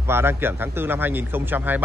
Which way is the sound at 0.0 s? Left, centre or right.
Centre.